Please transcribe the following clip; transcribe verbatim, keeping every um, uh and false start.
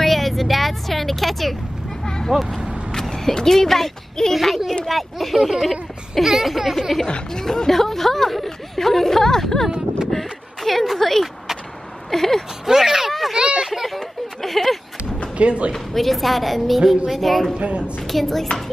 Oreos and Dad's trying to catch her. Whoa. Give me a bite. Give me a bite. Give me a bite. Don't fall. Don't fall. Kinsley. Kinsley. We just had a meeting with her. Pants? Kinsley's.